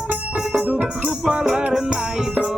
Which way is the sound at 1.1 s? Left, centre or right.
Centre.